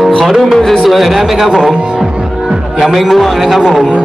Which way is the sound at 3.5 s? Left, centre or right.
Right.